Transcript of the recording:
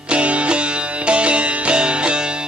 (no speech)